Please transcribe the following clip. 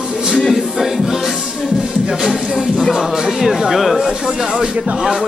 He is good. I told you I always get the.